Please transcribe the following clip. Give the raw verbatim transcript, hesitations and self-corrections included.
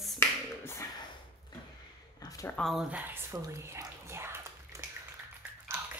Smooth. After all of that exfoliating, yeah. Okay.